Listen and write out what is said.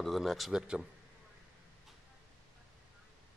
To the next victim.